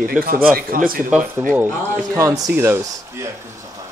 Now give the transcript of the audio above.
It looks above. It looks above the wall. It can't see those. Yeah, because it's not high.